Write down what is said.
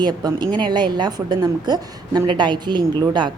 ഇടിയപ്പം, ഇങ്ങനെയുള്ള എല്ലാ ഫുഡും നമുക്ക് നമ്മുടെ ഡയറ്റിൽ ഇൻക്ലൂഡ് ആക്കാം.